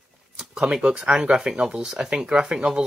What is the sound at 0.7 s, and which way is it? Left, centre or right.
Speech, right.